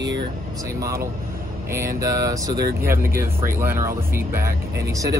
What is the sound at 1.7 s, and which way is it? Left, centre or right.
Speech, centre.